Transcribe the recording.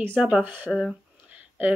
Zabaw.